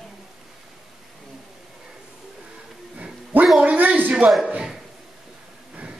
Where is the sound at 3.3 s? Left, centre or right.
Right.